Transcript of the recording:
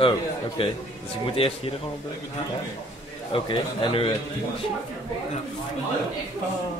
Oh, oké. Dus ik moet eerst hier gewoon op drukken? Ja. Oké, en nu.